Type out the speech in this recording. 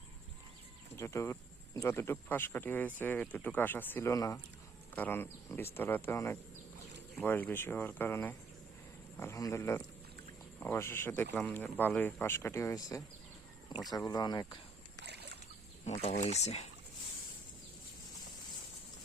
যতটুকু পাশকাঠি হয়েছে এতটুকু আশা ছিল না, কারণ বীজতলাতে অনেক বয়স বেশি হওয়ার কারণে। আলহামদুলিল্লাহ অবশেষে দেখলাম যে ভালোই পাশকাঠি হয়েছে, গোছাগুলো অনেক মোটা হয়েছে।